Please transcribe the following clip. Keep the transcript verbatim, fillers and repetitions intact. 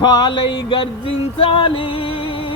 సింహాలై గర్జించాలి.